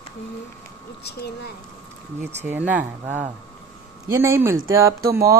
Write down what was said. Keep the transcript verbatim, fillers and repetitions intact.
ये छेना है। ये छेना है, वाह। ये नहीं मिलते अब तो मॉल।